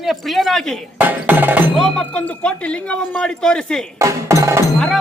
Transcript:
ಪ್ರಿಯನಾಗಿ ರೋಮಕ್ಕೊಂದು ಕೋಟಿ ಲಿಂಗವನ್ನು ಮಾಡಿ ತೋರಿಸಿ.